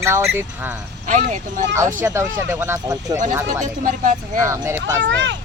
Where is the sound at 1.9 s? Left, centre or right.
Centre.